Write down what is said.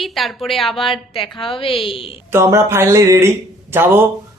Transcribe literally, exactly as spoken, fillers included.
তারপরে আবার দেখা হবে। তো আমরা ফাইনালি রেডি, যাবো।